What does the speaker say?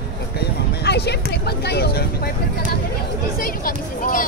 Pag kayo mamaya. Ay, syempre, pag kayo, purple ka lang, sa inyo kami sisigaw.